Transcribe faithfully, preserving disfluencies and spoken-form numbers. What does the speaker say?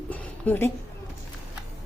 ನೋಡಿ.